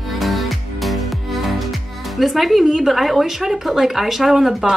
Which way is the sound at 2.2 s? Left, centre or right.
Centre.